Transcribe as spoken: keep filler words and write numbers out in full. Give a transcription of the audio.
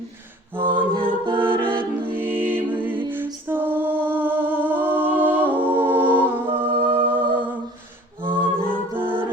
Ангел перед ними став, ангел перед.